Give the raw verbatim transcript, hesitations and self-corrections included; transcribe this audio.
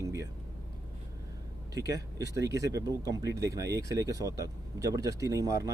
भी है, ठीक है। इस तरीके से पेपर को कंप्लीट देखना है, एक से लेकर सौ तक, ज़बरदस्ती नहीं मारना।